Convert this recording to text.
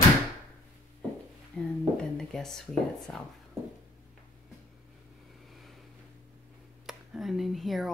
And then the guest suite itself. And in here